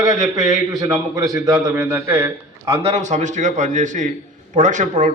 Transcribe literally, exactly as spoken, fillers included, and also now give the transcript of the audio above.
చెప్పే ఏఐటీయూసీ నమ్ముకునే సిద్ధాంతం ఏంటంటే, అందరం సమిష్టిగా పనిచేసి ప్రొడక్షన్ ప్రొడక్ట్.